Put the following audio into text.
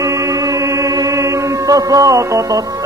تساقطت.